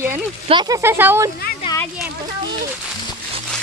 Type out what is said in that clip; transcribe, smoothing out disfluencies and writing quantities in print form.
Pásese, Saúl.